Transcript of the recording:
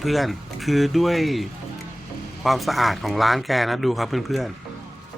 พื่อนคือด้วย ความสะอาดของร้านแกนะดูครับเพื่อนๆ